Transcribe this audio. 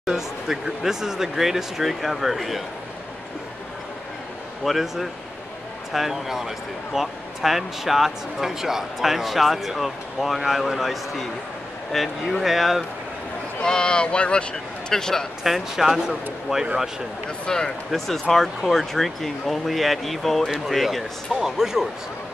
This is the greatest drink ever. Yeah. What is it? 10 Long Island iced tea. 10 shots. 10 shots. 10 shots of Long Island iced tea. And you have White Russian. 10 shots. 10 shots of White Russian. Yes, sir. This is hardcore drinking only at Evo in Vegas. Yeah. Hold on, where's yours?